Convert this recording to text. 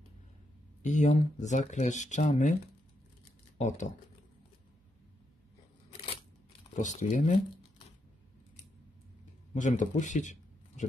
I ją zakleszczamy oto. Prostujemy. Możemy to puścić, żeby